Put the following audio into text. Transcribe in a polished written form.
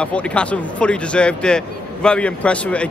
I thought Newcastle fully deserved it. Very impressed with it.